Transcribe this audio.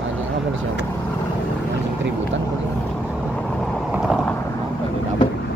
Anjing apa nih siapa? Anjing keributan apa gimana? Apa yang dia dapat?